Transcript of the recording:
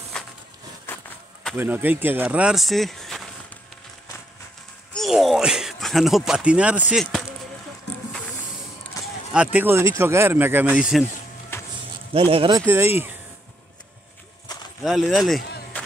Bueno, acá hay que agarrarse. ¡Uy! Para no patinarse. Ah, tengo derecho a caerme acá, me dicen. Dale, agarrate de ahí. Dale, dale.